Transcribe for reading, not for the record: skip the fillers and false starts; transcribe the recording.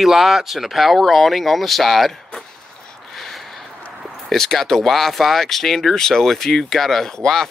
Lights and a power awning on the side. It's got the Wi-Fi extender, so if you've got a Wi-Fi